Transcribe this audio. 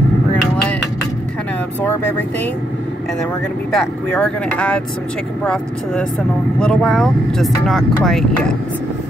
We're gonna let it kind of absorb everything, and then we're gonna be back. We are gonna add some chicken broth to this in a little while, just not quite yet.